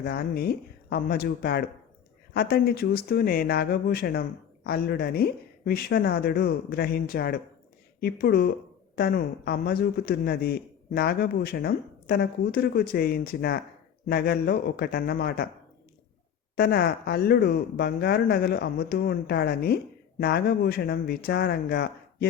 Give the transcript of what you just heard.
దాన్ని అమ్మజూపాడు. అతణ్ణి చూస్తూనే నాగభూషణం అల్లుడని విశ్వనాథుడు గ్రహించాడు. ఇప్పుడు తను అమ్మజూపుతున్నది నాగభూషణం తన కూతురుకు చేయించిన నగల్లో ఒకటన్నమాట. తన అల్లుడు బంగారు నగలు అమ్ముతూ ఉంటాడని నాగభూషణం విచారంగా.